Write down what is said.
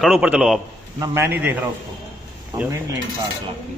खड़ो ऊपर चलो आप। ना मैं नहीं देख रहा उसको, हम नहीं लेंगे 60 लाख की।